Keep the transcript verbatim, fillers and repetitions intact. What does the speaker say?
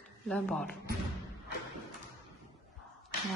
Bor.